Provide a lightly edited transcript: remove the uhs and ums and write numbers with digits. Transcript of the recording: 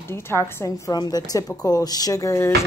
Detoxing from the typical sugars.